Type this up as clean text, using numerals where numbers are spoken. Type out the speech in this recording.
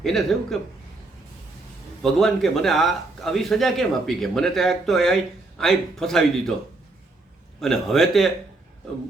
એને થયું કે ભગવાન કે મને આ આવી સજા કેમ આપી, કે મને તો એક તો અહીં ફસાવી દીધો અને હવે તે.